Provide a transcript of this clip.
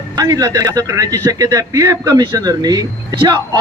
सांगितलं, त्यांनी असं करण्याची शक्यता आहे. पीएफ कमिशनरनी त्याच्या.